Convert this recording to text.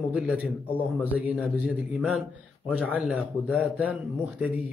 مضلة. اللهم زينا بزينة الإيمان واجعلنا هداة مهتدين.